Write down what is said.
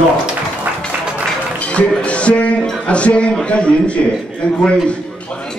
星阿星跟妍姐跟 Grace。